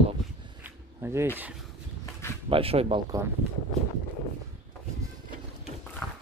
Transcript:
Видите, большой балкон.